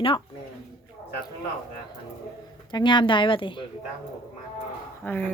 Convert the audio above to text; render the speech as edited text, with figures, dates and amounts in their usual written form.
เนาะ แม่น สัตว์ข้างนอกนะ มัน จักยามใดวะติ เบิ่งตามงบประมาณเฮา เอ